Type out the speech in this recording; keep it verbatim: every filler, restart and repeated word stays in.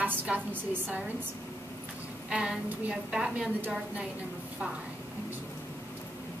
Gotham City Sirens. And we have Batman the Dark Knight number five, actually.